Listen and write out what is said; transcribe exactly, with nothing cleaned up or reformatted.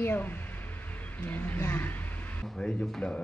Nhiều. Dạ. Huế giúp đỡ.